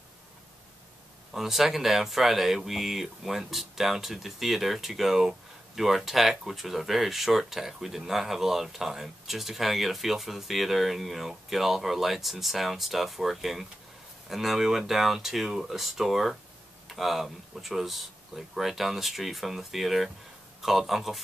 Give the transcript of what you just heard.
On the second day, on Friday, we went down to the theater to go do our tech, which was a very short tech. We did not have a lot of time, just to kind of get a feel for the theater and, you know, get all of our lights and sound stuff working. And then we went down to a store, which was like right down the street from the theater, called Uncle